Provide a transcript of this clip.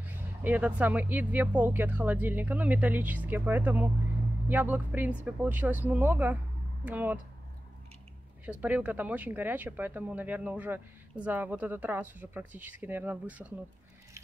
И этот самый, и две полки от холодильника, ну, металлические, поэтому яблок, в принципе, получилось много. Вот. Сейчас парилка там очень горячая, поэтому, наверное, уже за вот этот раз уже практически, наверное, высохнут.